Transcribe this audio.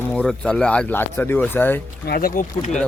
मुहूर्त चाललाय. आज लास्टचा दिवस आहे. माझा कोप कुठला?